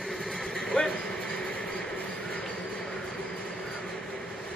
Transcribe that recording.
Ouais.